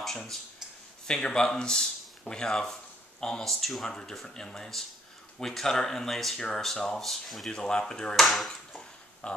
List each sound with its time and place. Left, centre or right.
1.0 s speech: centre
7.5 s speech: centre
8.3 s speech: centre
9.2 s pig: left